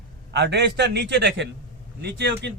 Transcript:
আর ড্রেসটার নিচে দেখেন, নিচেও কিন্তু।